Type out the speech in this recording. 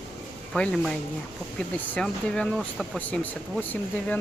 Пельмені по 50,90, по 78,90.